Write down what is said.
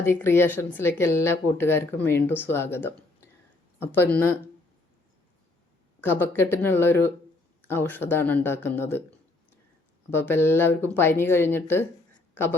ആദി ക്രിയേഷൻസിലേക്ക് എല്ലാ കൂട്ടുകാർക്കും വീണ്ടും സ്വാഗതം. അപ്പോൾ ഇന്ന് കഫക്കെട്ടിനുള്ളൊരു ഔഷധമാണ് ഉണ്ടാക്കുന്നത്. അപ്പോൾ എല്ലാവർക്കും പനി കഴിഞ്ഞിട്ട്.